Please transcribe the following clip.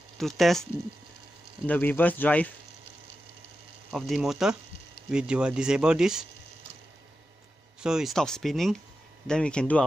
To test the reverse drive of the motor, we will disable this so it stops spinning. Then we can do our